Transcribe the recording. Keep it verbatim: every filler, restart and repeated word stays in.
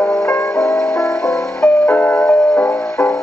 (no speech)